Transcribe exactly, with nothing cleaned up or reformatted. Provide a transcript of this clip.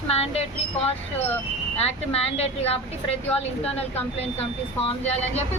Mandatory, posh act mandatory కాబట్టి ప్రతి వాళ్ళు internal complaint committees form చేయాలని చెప్పి.